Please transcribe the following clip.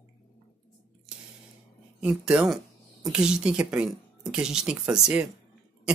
Então, o que a gente tem que aprender, o que a gente tem que fazer é